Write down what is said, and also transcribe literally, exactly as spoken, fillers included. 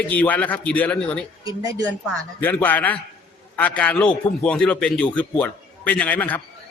กี่วันแล้วครับ กี่เดือนแล้วนี่ตอนนี้ กินได้เดือนกว่าแล้ว เดือนกว่านะ อาการโรคพุ่มพวงที่เราเป็นอยู่คือปวดเป็นยังไงบ้างครับ